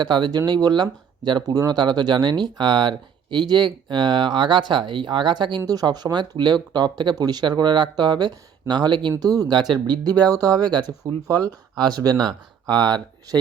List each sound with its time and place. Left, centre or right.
0.0 s speech: right
5.6 s speech: right